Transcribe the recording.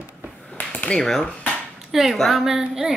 It ain't round. It ain't round, man. It ain't.